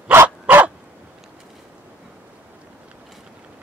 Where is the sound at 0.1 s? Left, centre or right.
Right.